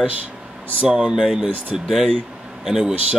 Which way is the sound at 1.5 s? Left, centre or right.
Right.